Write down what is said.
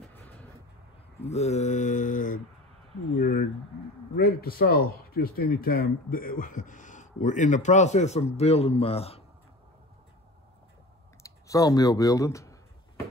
We're ready to saw just anytime. We're in the process of building my sawmill building.